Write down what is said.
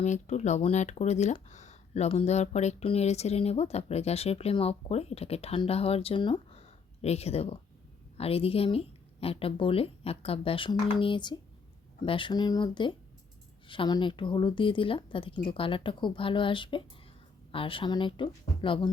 আমি একটু লবণ অ্যাড করে দিলাম। লবণ দেওয়ার পর একটু নেড়ে চেড়ে নেব। তারপরে গ্যাসের ফ্লেম অফ করে এটাকে ঠান্ডা হওয়ার জন্য রেখে দেবো। আর এদিকে আমি একটা বোলে 1 কাপ বেসন নিয়ে নিয়েছি। বেসনের মধ্যে সামান্য একটু হলুদ দিয়ে দিলাম, তাতে কিন্তু কালারটা খুব ভালো আসবে। আর সামান্য একটু লবণ।